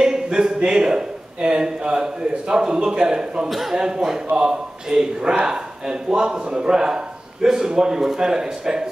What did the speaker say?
Take this data and start to look at it from the standpoint of a graph and plot this on a graph, this is what you would kind of expect to